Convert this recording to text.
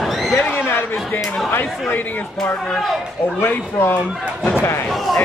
Getting him out of his game and isolating his partner away from the tank.